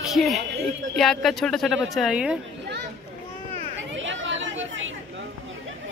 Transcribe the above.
देखिए याक का छोटा छोटा बच्चा है ये।